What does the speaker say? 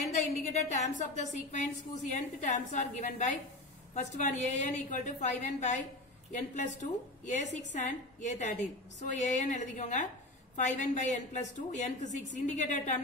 Find the indicated terms of the sequence whose nth terms are given by first one an equal to 5n by n plus 2, a6 and a13. So an எழுதிக்கோங்க 5n by n plus 2, n க்கு 6. Indicated term.